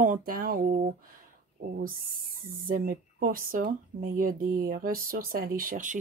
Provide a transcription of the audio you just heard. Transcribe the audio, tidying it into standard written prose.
Longtemps ou vous n'aimez pas ça, mais il y a des ressources à aller chercher.